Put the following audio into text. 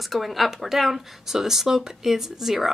Going up or down, so the slope is 0.